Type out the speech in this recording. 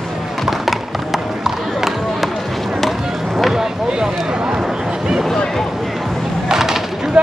Hold up, hold up. Did you not?